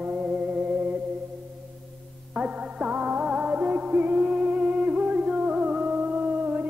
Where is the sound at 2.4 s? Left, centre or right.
Centre.